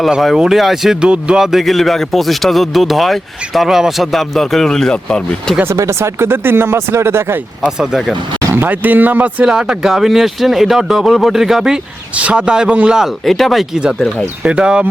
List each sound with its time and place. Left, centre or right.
0.3 s speech: centre
5.7 s speech: right
7.8 s speech: centre
8.5 s speech: right
9.4 s speech: centre
12.1 s a man's voice: centre
13.2 s speech: centre
14.4 s a man's voice: centre